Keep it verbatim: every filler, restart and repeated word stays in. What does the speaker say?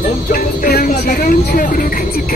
그런 즐거운 추억으로 간직돼.